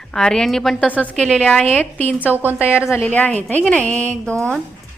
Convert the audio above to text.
आर्यननी पण तसंच केलेले आहे. तीन चौकोन तयार झालेले आहेत, आहे की नाही? एक, दोन.